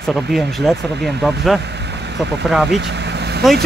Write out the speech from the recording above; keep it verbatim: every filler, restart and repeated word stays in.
Co robiłem źle, co robiłem dobrze, co poprawić. No i czy